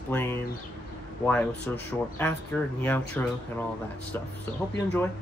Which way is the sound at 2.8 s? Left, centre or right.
Centre.